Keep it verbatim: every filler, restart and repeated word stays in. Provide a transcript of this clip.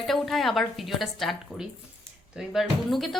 একটা উঠায় আবার ভিডিওটা স্টার্ট করি। তো এবার গুন্নুকে তো।